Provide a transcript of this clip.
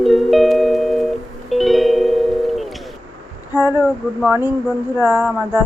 Hello, good morning বন্ধুরা, আমার।